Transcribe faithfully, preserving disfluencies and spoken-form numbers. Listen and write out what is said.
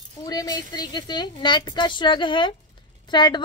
पूरे में इस तरीके से नेट का श्रग है, थ्रेड।